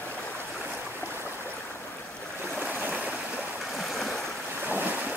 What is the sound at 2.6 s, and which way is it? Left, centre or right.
Stream, right.